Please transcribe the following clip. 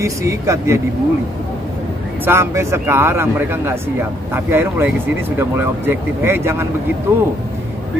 Disikat dia, dibully. Sampai sekarang mereka nggak siap. Tapi akhirnya mulai kesini sudah mulai objektif. Hei, jangan begitu.